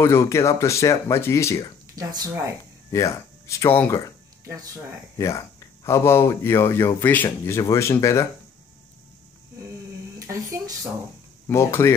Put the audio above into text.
To get up the step much easier. That's right. Yeah, stronger. That's right. Yeah. How about your vision? Is your vision better? I think so. More clear.